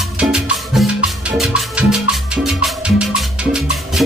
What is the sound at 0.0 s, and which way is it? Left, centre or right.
Music, centre.